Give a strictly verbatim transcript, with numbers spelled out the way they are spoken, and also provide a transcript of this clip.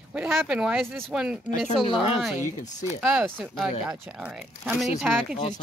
What happened? Why is this one I turned it around so you misaligned? can see it. Look at Oh, so I that. gotcha. All right. How many This is my packages all-time.